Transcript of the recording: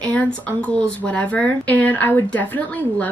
Aunts, uncles, whatever. And I would definitely love